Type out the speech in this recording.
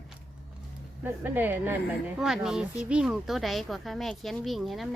มันได้นั่นบัดนี้ งวดนี้สิวิ่งตัวใดกว่าค่ะแม่เขียนวิ่งให้นำ